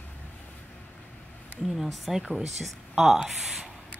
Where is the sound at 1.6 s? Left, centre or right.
Centre.